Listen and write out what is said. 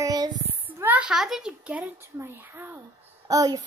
Bruh, how did you get into my house? Oh, you're.